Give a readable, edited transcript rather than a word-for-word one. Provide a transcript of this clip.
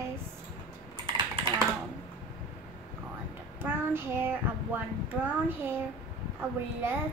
Brown. I want the brown hair. I want brown hair. I would love.